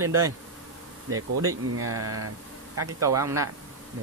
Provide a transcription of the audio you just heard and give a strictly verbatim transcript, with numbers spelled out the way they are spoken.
Lên đây để cố định các cái cầu ong lại.